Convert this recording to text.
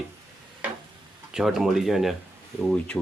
ઝટ મળી જાય ને એવું ઈચ્છું.